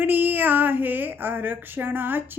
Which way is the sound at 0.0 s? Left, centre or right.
Right.